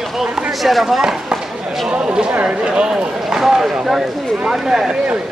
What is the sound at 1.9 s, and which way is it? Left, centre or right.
Speech, right.